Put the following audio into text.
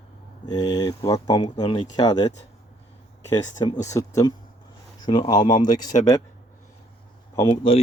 Kulak pamuklarını 2 adet kestim, ısıttım. Şunu almamdaki sebep pamukları.